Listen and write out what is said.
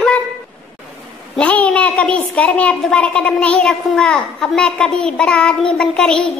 बार। नहीं, मैं कभी इस घर में अब दोबारा कदम नहीं रखूंगा। अब मैं कभी बड़ा आदमी बनकर ही।